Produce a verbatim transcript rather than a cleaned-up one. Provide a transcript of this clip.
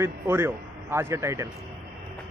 With Oreo आज का title.